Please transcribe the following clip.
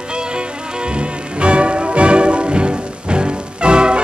(no speech)